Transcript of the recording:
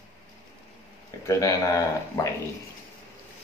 Cây này là 7.